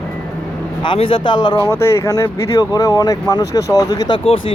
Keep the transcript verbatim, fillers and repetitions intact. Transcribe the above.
আমি যাতে আল্লাহর রহমতে এখানে ভিডিও করে অনেক মানুষকে সহযোগিতা করছি।